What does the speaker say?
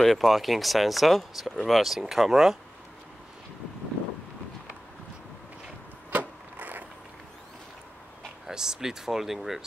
Rear parking sensor, it's got reversing camera. Has split folding rear